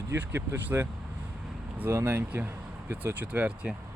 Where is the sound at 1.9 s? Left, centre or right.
Right; by 3.8 s centre.